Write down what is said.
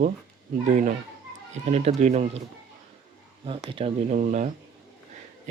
2 নং, এখানে এটা 2 নং ধরবো, এটা 2 নং না।